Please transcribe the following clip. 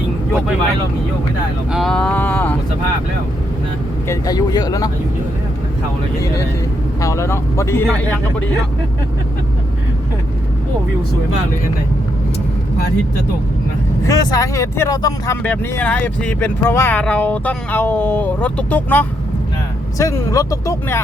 โยกไม่ไหวเรามีโยกไม่ได้หรอก หมดสภาพแล้วนะ แกอายุเยอะแล้วเนาะ อายุเยอะแล้วนะเข่าอะไรเงี้ย นี่เลยสิเฒ่าแล้วเนาะบดีเนาะอีกอย่างก็บดีเนาะ โอ้วิวสวยมากเลยอันไหนพระอาทิตย์จะตกนะ คือสาเหตุที่เราต้องทำแบบนี้นะ FC เป็นเพราะว่าเราต้องเอารถตุ๊กๆเนาะ นะ ซึ่งรถตุ๊กๆเนี่ย